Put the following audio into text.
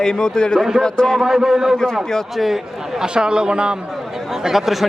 এই মুহূর্তে যেটা দেখতে পাচ্ছি, তৃতীয় সেটটি হচ্ছে আশার আলো বনাম ৭১।